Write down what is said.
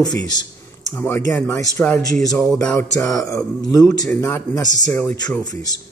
Trophies. Again, my strategy is all about loot and not necessarily trophies.